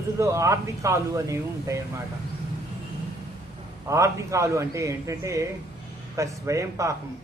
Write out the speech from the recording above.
రోజుల్లో ఆర్నికాలు అనేవి ఉంటాయి అన్నమాట. ఆర్నికాలు అంటే ఏంటంటే ఒక స్వయం పాకం.